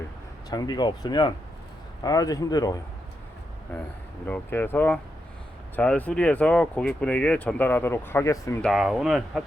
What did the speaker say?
장비가 없으면 아주 힘들어요. 예, 이렇게 해서 잘 수리해서 고객분에게 전달하도록 하겠습니다. 오늘.